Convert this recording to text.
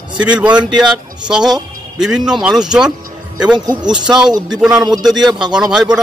Civil volunteer সহ বিভিন্ন মানুষজন এবং খুব উৎসাহ উদ্দীপনার মধ্যে দিয়ে গণভাইফোঁটা।